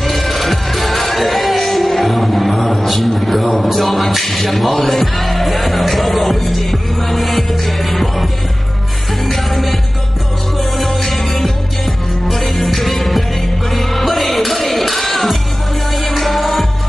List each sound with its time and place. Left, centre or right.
0.0 s music: centre